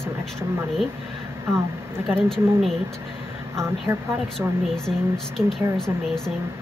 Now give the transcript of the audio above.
Some extra money. I got into Monat. Hair products are amazing. Skincare is amazing.